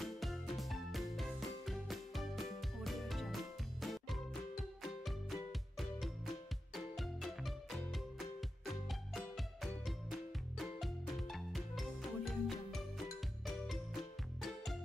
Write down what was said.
Audio Jungle. Audio Jungle.